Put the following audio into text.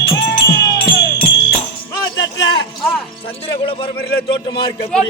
சந்திரகுல பரம்பரையில தோற்றமா இருக்கக்கூடிய.